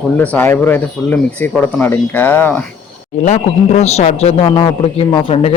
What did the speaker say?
Full Sai Bro అయితే full mixie కొడుతున్నాడు. ఇంకా ఇలా cooking process start చేద్దాం అన్నప్పటికీ మా ఫ్రెండ్.